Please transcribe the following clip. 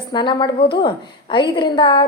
ಸ್ನಾನ ಮಾಡ್ಬೋದು. 5ರಿಂದ 6.